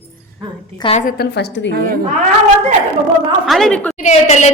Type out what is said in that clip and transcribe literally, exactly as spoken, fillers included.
కాసేత్తను first దిగి. Already.